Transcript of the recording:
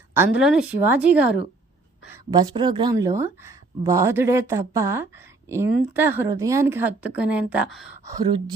అందులోనూ శివాజీ గారు బస్ ప్రోగ్రాంలో బాధుడే తప్ప ఇంత హృదయానికి హత్తుకునేంత.